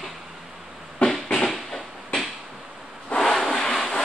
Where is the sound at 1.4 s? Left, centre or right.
Centre.